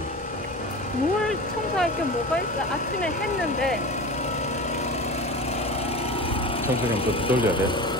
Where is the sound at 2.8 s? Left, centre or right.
Left.